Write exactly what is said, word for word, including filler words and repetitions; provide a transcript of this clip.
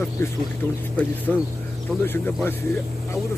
As pessoas que estão desperdiçando estão deixando de aparecer a outras.